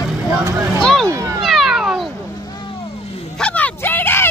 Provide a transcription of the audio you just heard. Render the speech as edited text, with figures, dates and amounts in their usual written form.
Oh, wow! Come on, JD!